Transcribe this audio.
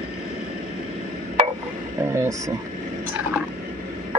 Ese.